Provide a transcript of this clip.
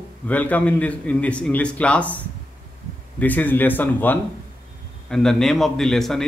Welcome in this English class. This is lesson 1 and the name of the lesson